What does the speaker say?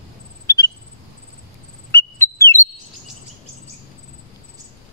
(no speech)